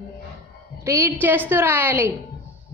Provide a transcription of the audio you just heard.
Read చేస్తూ రాయాలి.